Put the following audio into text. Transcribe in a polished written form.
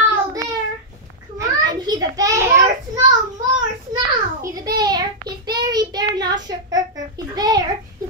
Bear. Come on. And he's a bear. More snow, more snow. He's a bear. He's very bear, not sure. He's bear. He's